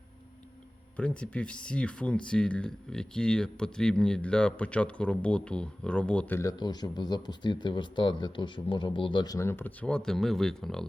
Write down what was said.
В принципі, всі функції, які потрібні для початку роботи, для того, щоб запустити верстат, для того, щоб можна було далі на ньому працювати, ми виконали.